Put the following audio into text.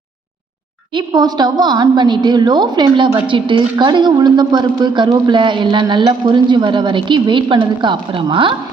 இப்போது ஸ்டவ்வை ஆன் பண்ணிவிட்டு லோ ஃப்ளேமில் வச்சுட்டு கடுகு, உளுந்தம்பருப்பு, கருவேப்பிலை எல்லாம் நல்லா பொரிஞ்சு வர வரைக்கும் வெயிட் பண்ணதுக்கு அப்புறமா.